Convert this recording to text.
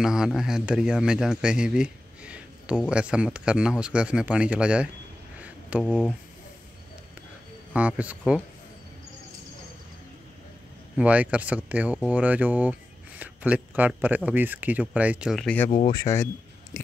नहाना है दरिया में या कहीं भी, तो ऐसा मत करना, हो सकता है इसमें पानी चला जाए। तो आप इसको बाय कर सकते हो। और जो फ्लिपकार्ट पर अभी इसकी जो प्राइस चल रही है वो शायद।